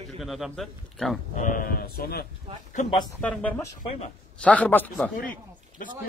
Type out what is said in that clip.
Жүрген адамды. Кім? Соны кім, бастықтарың бар ма, шықпай ма? Шақыр бастықты. Біз көрейік. Біз.